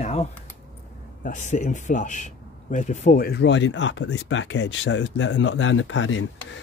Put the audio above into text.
Now that's sitting flush, whereas before it was riding up at this back edge, so it was not allowing the pad in.